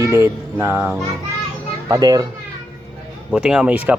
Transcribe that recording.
Gilid ng pader. Buti nga may.